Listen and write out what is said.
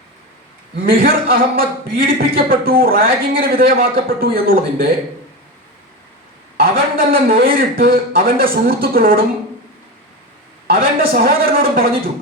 മിഹിർ അഹമ്മദ് പീഡിപ്പിക്കപ്പെട്ടു, റാഗിങ്ങിന് വിധേയമാക്കപ്പെട്ടു എന്നുള്ളതിന്റെ അവൻ തന്നെ നേരിട്ട് അവന്റെ സുഹൃത്തുക്കളോടും അവന്റെ സഹോദരനോടും പറഞ്ഞിട്ടുണ്ട്.